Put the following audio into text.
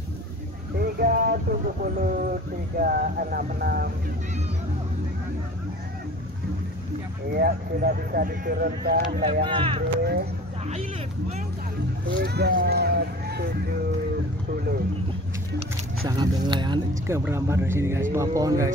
370 366. Iya, sudah bisa diturunkan layangan B. 370. Saya ngambil layangan ke berambar dari sini guys, bawah pohon guys.